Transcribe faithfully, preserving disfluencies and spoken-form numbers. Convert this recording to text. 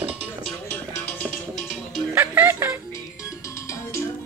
You know, it's an older house. It's only twelve hundred ninety square feet. By the time